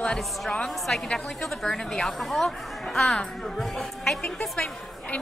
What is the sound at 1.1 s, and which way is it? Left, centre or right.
Speech, centre.